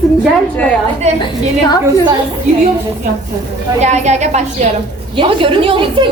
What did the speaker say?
Gel buraya. Hadi gelin göster. Yürüyor musun? Gel gel gel, başlıyorum. Ama görünüyor.